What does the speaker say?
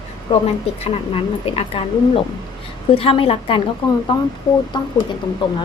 โรแมนติกขนาดนั้นมันเป็นอาการลุ่มหลง คือถ้าไม่รักกันก็คงต้องพูดต้องคุยกันตรงๆแล้ว